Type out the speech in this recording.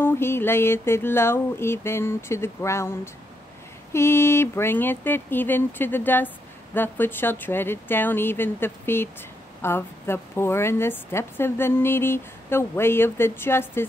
He layeth it low even to the ground. He bringeth it even to the dust. The foot shall tread it down, even the feet of the poor and the steps of the needy. The way of the just is